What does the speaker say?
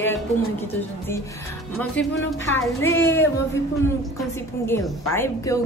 Pou moun ki toujou di, m anvi pou nou pale, m anvi pou nou, kòmsi pou m gen vibe ke ou.